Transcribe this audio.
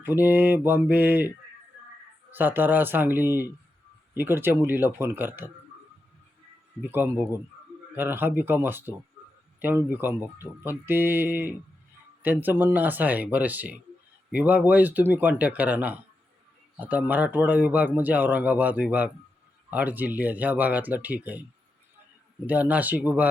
पुणे, बॉम्बे, सातारा, सांगली इकडच्या मुलीला फोन करतात BCom बघून, कारण हा BCom असतो त्यामुळे BCom बघतो. पण ते त्यांचं म्हणणं असं आहे बरेचसे विभागवाईज तुम्ही कॉन्टॅक्ट करा ना. आता मराठवाडा विभाग म्हणजे औरंगाबाद विभाग, 8 जिल्हे आहेत, ह्या भागातला ठीक आहे. उद्या नाशिक विभाग.